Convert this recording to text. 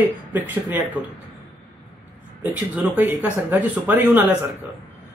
प्रेक्षक रिॲक्ट होत होते. प्रेक्षक जणू काही एका संघाची सुपारी घेऊन आल्यासारखं.